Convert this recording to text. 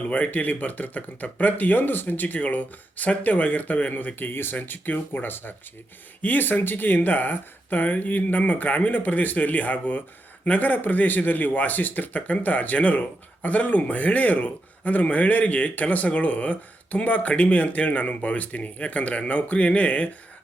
YTಯಲ್ಲಿ ಬರ್ತಿರ್ತಕ್ಕಂಥ ಪ್ರತಿಯೊಂದು ಸಂಚಿಕೆಗಳು ಸತ್ಯವಾಗಿರ್ತವೆ ಅನ್ನೋದಕ್ಕೆ ಈ ಸಂಚಿಕೆಯೂ ಕೂಡ ಸಾಕ್ಷಿ. ಈ ಸಂಚಿಕೆಯಿಂದ ಈ ನಮ್ಮ ಗ್ರಾಮೀಣ ಪ್ರದೇಶದಲ್ಲಿ ಹಾಗೂ ನಗರ ಪ್ರದೇಶದಲ್ಲಿ ವಾಸಿಸ್ತಿರ್ತಕ್ಕಂಥ ಜನರು, ಅದರಲ್ಲೂ ಮಹಿಳೆಯರು, ಅಂದರೆ ಮಹಿಳೆಯರಿಗೆ ಕೆಲಸಗಳು ತುಂಬ ಕಡಿಮೆ ಅಂತೇಳಿ ನಾನು ಭಾವಿಸ್ತೀನಿ. ಯಾಕಂದರೆ ನೌಕರಿಯೇ.